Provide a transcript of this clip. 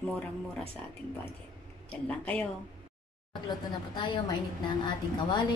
Murang-mura sa ating budget. Diyan lang kayo. Magluto na po tayo. Mainit na ang ating kawali.